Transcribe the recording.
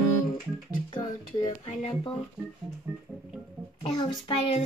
To go to the pineapple. I hope spiders.